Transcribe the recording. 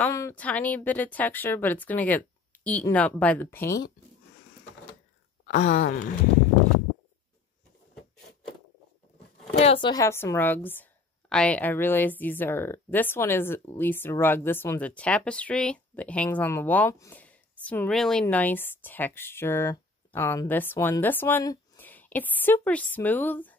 Some tiny bit of texture, but it's going to get eaten up by the paint. We also have some rugs. I realize these are, this one is at least a rug. This one's a tapestry that hangs on the wall. Some really nice texture on this one. This one, it's super smooth.